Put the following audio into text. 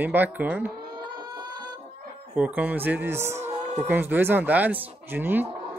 Bem bacana. Colocamos dois andares de ninho.